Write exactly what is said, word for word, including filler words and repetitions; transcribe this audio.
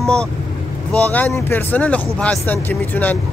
اما واقعا این پرسنل خوب هستن که می‌تونن.